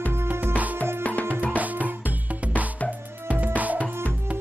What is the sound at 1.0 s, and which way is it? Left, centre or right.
Music, left.